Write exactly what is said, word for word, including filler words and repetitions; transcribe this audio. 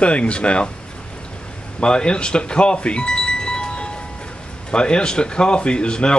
Things now. My instant coffee, my instant coffee is now